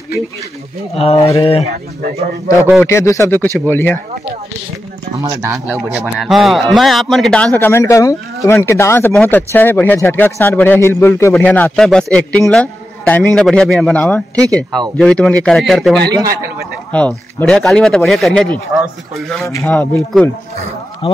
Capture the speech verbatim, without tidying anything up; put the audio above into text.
और तो गौटिया दो शब्द कुछ बोलिए। हमारा डांस ला बढ़िया बना। हाँ, मैं आप मन के डांस में कमेंट करूँ तो मन के डांस बहुत अच्छा है, बढ़िया झटका के साथ, बढ़िया हिल बुल के बढ़िया नाचता है। बस एक्टिंग ला टाइमिंग ला बढ़िया बनावा, ठीक है। जो भी तुमन के कैरेक्टर ते मन का। हाँ, बढ़िया काली माता बढ़िया करिया जी। हाँ बिल्कुल।